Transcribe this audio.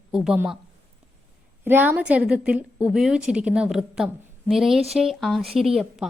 ഉപമ. രാമചരിതത്തിൽ ഉപയോഗിച്ചിരിക്കുന്ന വൃത്തം നിരയശൈ ആശിരിയപ്പ.